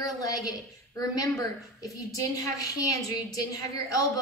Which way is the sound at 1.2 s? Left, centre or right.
Centre.